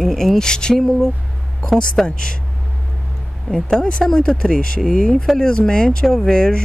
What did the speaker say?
Em estímulo constante. Então isso é muito triste e infelizmente eu vejo.